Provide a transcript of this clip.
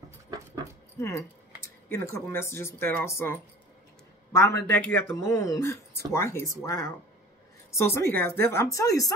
Getting a couple messages with that also. Bottom of the deck, you got the moon twice. Wow. So some of you guys definitely, I'm telling you, some